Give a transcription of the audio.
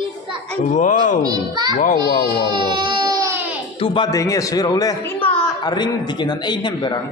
Wow. Tu birthday nge sawi ro le. A ring dikin an ei hnem ber ang.